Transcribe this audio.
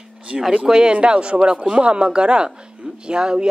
Ariko yenda ushobora kumuhamagara.